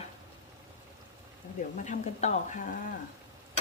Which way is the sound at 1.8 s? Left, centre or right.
Left.